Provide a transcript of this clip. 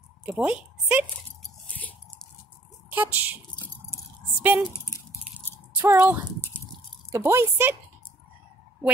Good boy, sit. Catch. Spin. Twirl. Good boy, sit.